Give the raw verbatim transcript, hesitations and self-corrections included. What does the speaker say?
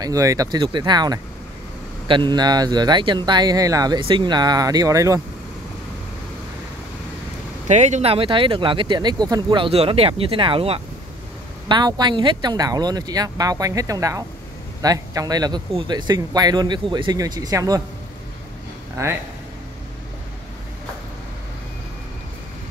Mọi người tập thể dục thể thao này, cần uh, rửa ráy chân tay hay là vệ sinh là đi vào đây luôn. Thế chúng ta mới thấy được là cái tiện ích của phân khu Đạo Dừa nó đẹp như thế nào đúng không ạ? Bao quanh hết trong đảo luôn chị nhá, bao quanh hết trong đảo. Đây, trong đây là cái khu vệ sinh, quay luôn cái khu vệ sinh cho chị xem luôn. Đấy.